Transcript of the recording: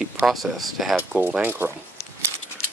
Process to have gold and chrome.